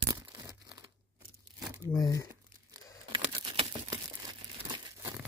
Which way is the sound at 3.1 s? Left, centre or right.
Right.